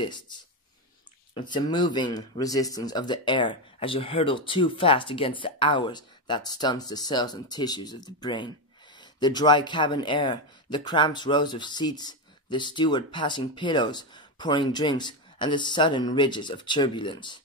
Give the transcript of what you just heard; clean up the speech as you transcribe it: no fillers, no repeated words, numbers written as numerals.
It's the moving resistance of the air as you hurtle too fast against the hours that stuns the cells and tissues of the brain. The dry cabin air, the cramped rows of seats, the steward passing pillows, pouring drinks, and the sudden ridges of turbulence.